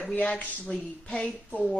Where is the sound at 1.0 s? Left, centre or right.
Centre.